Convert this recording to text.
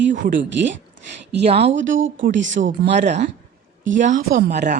ಹುಡುಗಿ, ಯಾವುದೋ ಕುಡಿಸೋ ಮರ ಯಾವ ಮರ?